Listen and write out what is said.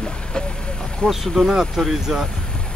A ko su donatori za